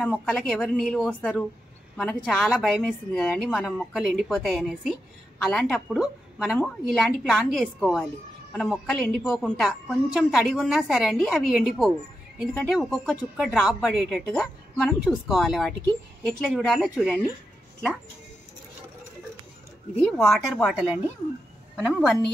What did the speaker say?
మొక్కలకి ఎవరు నీళ్ళు పోస్తారు? మనకు చాలా భయం వేస్తుంది కదండి, మన మొక్కలు ఎండిపోతాయి అనేసి. అలాంటప్పుడు మనము ఇలాంటి ప్లాన్ చేసుకోవాలి. మన మొక్కలు ఎండిపోకుండా కొంచెం తడిగున్నా సరే అండి అవి ఎండిపోవు. ఎందుకంటే ఒక్కొక్క చుక్క డ్రాప్ పడేటట్టుగా మనం చూసుకోవాలి. వాటికి ఎట్లా చూడాలో చూడండి. ఇట్లా ఇది వాటర్ బాటిల్ అండి. మనం 1